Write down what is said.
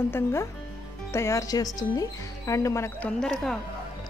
తయారు చేస్తుంది. అండ్ మనకు తొందరగా.